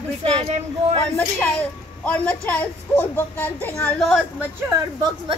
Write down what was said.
Everything. All my child school book and thing I lost, my church books, my